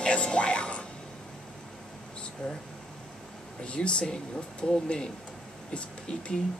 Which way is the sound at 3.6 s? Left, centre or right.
Left.